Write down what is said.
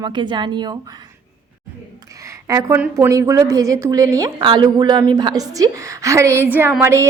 আমাকে জানিও। এখন পনিরগুলো ভেজে তুলে নিয়ে আলুগুলো আমি ভাজছি। আর এই যে আমার এই